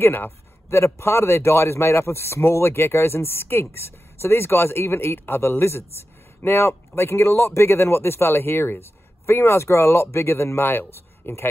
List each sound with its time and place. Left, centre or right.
0.0 s a man's voice: left